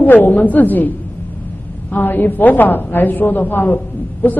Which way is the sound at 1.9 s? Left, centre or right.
Left.